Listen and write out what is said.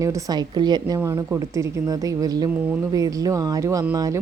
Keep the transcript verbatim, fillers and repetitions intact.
ഒരു സൈക്കിൾ യജ്ഞമാണ് കൊടുത്തിരിക്കുന്നത്. ഇവരിൽ മൂന്ന് പേരിലും ആര് വന്നാലും.